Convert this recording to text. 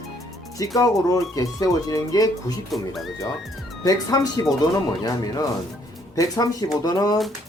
직각으로 이렇게 세워지는 게 90도입니다. 그죠? 135도는 뭐냐면은 135도는